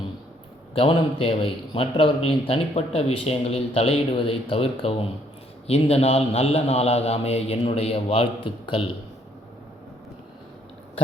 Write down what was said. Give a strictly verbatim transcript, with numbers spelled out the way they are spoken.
கவனம் தேவை. மற்றவர்களின் தனிப்பட்ட விஷயங்களில் தலையிடுவதை தவிர்க்கவும். இந்த நாள் நல்ல நாளாக அமைய என்னுடைய வாழ்த்துக்கள்.